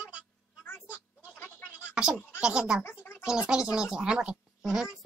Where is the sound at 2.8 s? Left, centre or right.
Left.